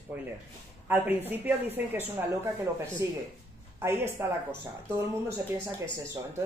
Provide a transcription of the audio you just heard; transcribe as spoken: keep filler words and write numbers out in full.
Spoiler. Al principio dicen que es una loca que lo persigue. Ahí está la cosa. Todo el mundo se piensa que es eso. Entonces,